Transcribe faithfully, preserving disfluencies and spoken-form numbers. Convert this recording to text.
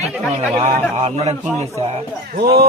అన్నాడని ఫోన్ చేసా.